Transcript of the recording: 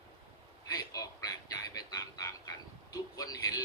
ให้ออกแปลกใจไปตามๆกัน ทุกคนเห็น